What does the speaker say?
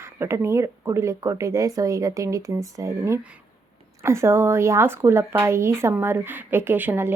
ಲೋಟ ನೀರು ಕುಡಿಲಿಕ್ಕೆ ಕೊಟ್ಟಿದ್ದೆ. ಸೊ ಈಗ ತಿಂಡಿ ತಿನ್ನಿಸ್ತಾ ಇದ್ದೀನಿ. ಸೊ ಯಾವ ಸ್ಕೂಲಪ್ಪ ಈ ಸಮ್ಮರ್ ವೆಕೇಷನಲ್ಲಿ?